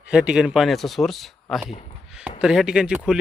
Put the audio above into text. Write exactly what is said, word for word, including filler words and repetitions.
ह्या ठिकाणी पाण्याचा सोर्स आहे. तर ह्या ठिकाणची खोली.